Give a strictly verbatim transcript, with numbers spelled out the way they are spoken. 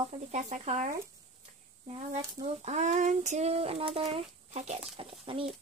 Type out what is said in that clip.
For the Festa card. Now let's move on to another package. Okay, let me.